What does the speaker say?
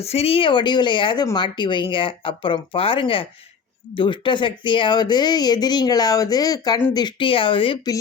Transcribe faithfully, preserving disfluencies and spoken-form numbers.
சிறிய வடிவிலையாவது மாட்டி வைங்க. அப்புறம் பாருங்கள், துஷ்ட சக்தியாவது எதிரிங்களாவது கண் திருஷ்டியாவது.